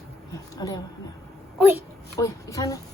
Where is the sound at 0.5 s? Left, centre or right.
Centre.